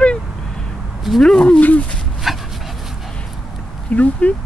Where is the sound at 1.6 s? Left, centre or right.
Left.